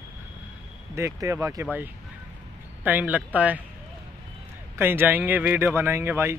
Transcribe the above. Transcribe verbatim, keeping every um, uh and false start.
देखते हैं बाकी भाई, टाइम लगता है, कहीं जाएंगे वीडियो बनाएंगे भाई।